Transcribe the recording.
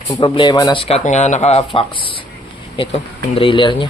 Yung problema na Scott nga naka-fax. Ito, yung driller niya.